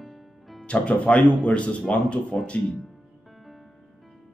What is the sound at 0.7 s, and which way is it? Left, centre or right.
Speech, left.